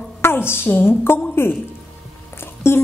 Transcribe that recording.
爱情公寓》。